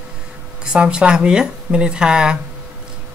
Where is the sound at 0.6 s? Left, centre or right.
Centre.